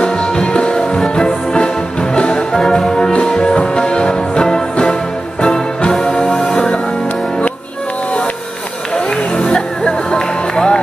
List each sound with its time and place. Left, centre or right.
0.0 s music: left
2.8 s music: centre
8.9 s music: left